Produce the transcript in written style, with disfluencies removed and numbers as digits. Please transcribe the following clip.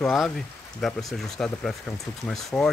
Suave, dá para ser ajustada para ficar um fluxo mais forte.